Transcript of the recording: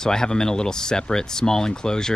So I have them in a little separate small enclosure.